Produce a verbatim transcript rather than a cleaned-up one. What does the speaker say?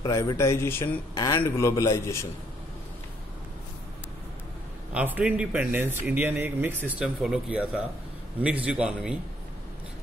Privatization and globalization. After independence India ने एक mix system follow किया था, mixed economy.